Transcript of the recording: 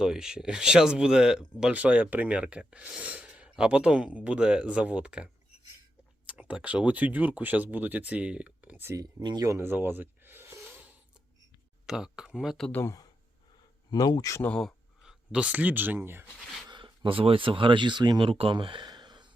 Сейчас буде большая примерка. А потім буде заводка. Так що в оцю дюрку зараз будуть оці міньйони залазити. Так, методом научного дослідження. Називається "В гаражі своїми руками".